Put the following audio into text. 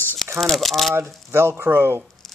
Kind of odd Velcro.